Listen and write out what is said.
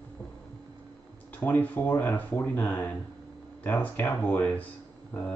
24 out of 49. Dallas Cowboys.